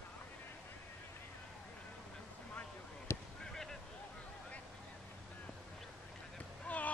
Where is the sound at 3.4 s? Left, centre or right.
Centre.